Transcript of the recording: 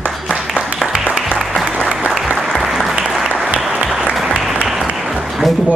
Muito boa.